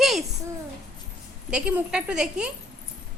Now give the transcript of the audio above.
দেখি মুখটা একটু দেখি।